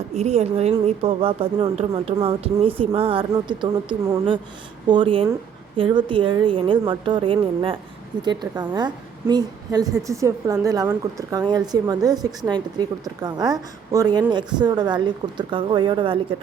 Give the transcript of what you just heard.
இரு எண்களின் மீபோவா 11 மற்றும் அவற்றின் மீசிமா 693. ஓர் எண் 77 எனில் மற்றொரு எண் என்ன? இது கேட்டிருக்காங்க. ஹெச்சிஎஃப்ல வந்து 11 கொடுத்துருக்காங்க. எல்சிஎம் வந்து 693 கொடுத்துருக்காங்க. ஒரு எண் எக்ஸோட வேல்யூ கொடுத்துருக்காங்க, ஒய்யோட வேல்யூ.